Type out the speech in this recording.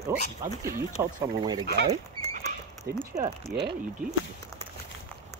Oh, Bugsy, you told someone where to go, didn't you? Yeah, you did.